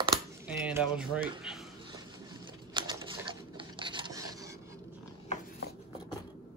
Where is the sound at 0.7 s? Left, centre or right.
Centre.